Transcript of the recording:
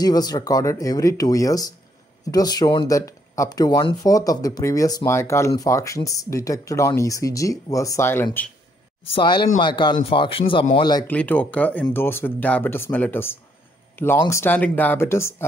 Was recorded every 2 years. It was shown that up to 1/4 of the previous myocardial infarctions detected on ECG were silent. Silent myocardial infarctions are more likely to occur in those with diabetes mellitus. Long-standing diabetes